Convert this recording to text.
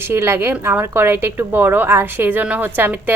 লাগে। আমার কড়াইটা একটু বড়, আর সেই জন্য হচ্ছে আমি তেল।